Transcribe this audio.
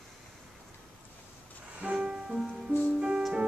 (no speech)